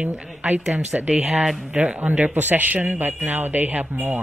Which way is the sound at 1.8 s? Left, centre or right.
Right.